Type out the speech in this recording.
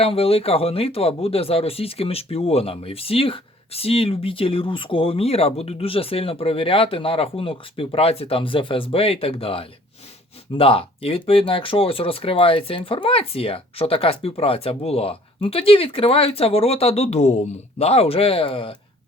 Велика гонитва буде за російськими шпіонами. Всі любителі руського міра будуть дуже сильно перевіряти на рахунок співпраці там з ФСБ і так далі. Да. І відповідно, якщо ось розкривається інформація, що така співпраця була, ну тоді відкриваються ворота додому. Да, вже.